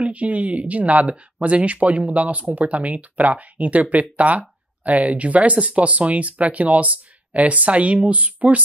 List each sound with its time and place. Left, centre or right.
0.0 s speech: right